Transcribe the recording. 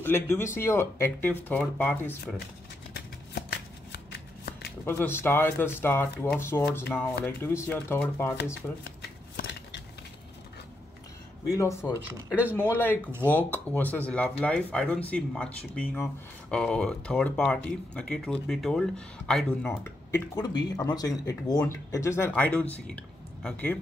Like, do we see your active third party, Spirit? Because the star at the start, Two of Swords now. Like, do we see a third party, Spirit? Wheel of Fortune. It is more like work versus love life. I don't see much being a third party. Okay, truth be told, I do not. It could be. I'm not saying it won't. It's just that I don't see it. Okay.